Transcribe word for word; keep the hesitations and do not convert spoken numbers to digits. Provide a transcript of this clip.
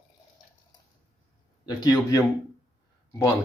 Який об'єм банки.